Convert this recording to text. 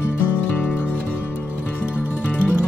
(no speech)